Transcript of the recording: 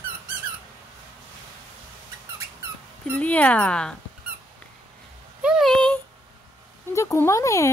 빌리야. 빌리. 이제 그만해.